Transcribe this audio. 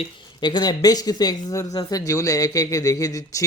এখানে বেশ কিছু অ্যাক্সেসরিজ আছে যেগুলো একে একে দেখিয়ে দিচ্ছি।